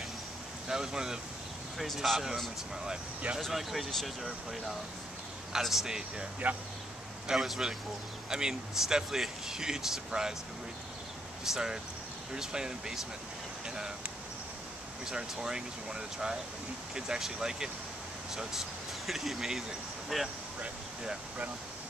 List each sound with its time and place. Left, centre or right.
0.7 s speech: centre
1.8 s speech: centre
6.4 s speech: right
7.2 s speech: centre
11.4 s speech: centre
15.0 s speech: centre